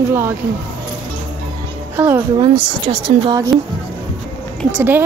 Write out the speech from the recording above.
Vlogging. Hello everyone, this is Justin Vlogging, and today